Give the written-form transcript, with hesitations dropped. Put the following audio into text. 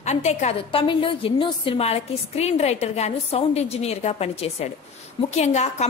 అంతేకాదు, తమిళ్లో ఎన్నో సినిమాలకి స్క్రీన్ రైటర్ గాను, సౌండ్ ఇంజనీర్ గా పనిచేశాడు. ముఖ్యంగా.